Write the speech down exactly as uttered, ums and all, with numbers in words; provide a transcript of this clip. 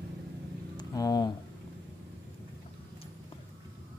Oh.